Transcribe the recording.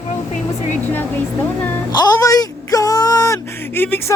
World famous original glazed donut. Oh my God! Ibig